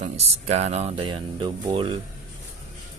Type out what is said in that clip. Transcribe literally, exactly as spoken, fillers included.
Itong scan, no, dayon double.